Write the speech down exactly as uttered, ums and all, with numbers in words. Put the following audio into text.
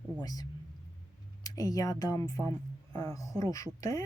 Ось. І я дам вам е, хорошу тему.